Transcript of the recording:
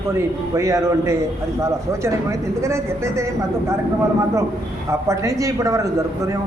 పోయారు అంటే అది చాలా శోచనీయమైంది. ఎందుకనే ఎట్లయితే మాత్రం కార్యక్రమాలు మాత్రం అప్పటి నుంచి ఇప్పటి వరకు జరుపుతూనే.